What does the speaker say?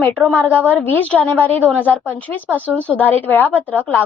Metro मार्गावर 20 जानेवारी 2025 पासून सुधारित वेळापत्रक लागू.